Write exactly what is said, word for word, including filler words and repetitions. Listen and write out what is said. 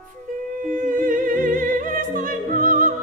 Fließt ein